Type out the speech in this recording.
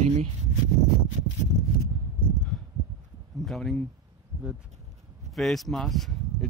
See me? I'm covering with face mask.